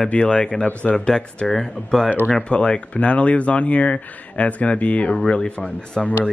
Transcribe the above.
Be like an episode of Dexter, but we're gonna put like banana leaves on here and it's gonna be really fun. So I'm really